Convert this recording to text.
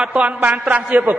អត់ទាន់បានត្រាស់ជា